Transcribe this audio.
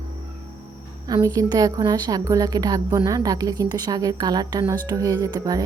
আমি কিন্তু এখন আর শাকগুলোকে ঢাকবো না, ঢাকলে কিন্তু শাকের কালারটা নষ্ট হয়ে যেতে পারে।